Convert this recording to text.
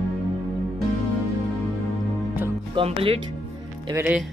Complete. এবারে।